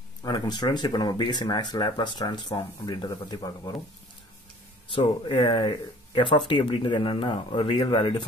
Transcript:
வணக்கம் ஸ்டூடெண்ட்ஸ், இப்போ நம்ம BSc maths Laplace transform அப்படின்றத பற்றி பார்க்க போகிறோம். So F of D அப்படின்றது என்னென்னா ஒரு ரியல் வேல்யூடு.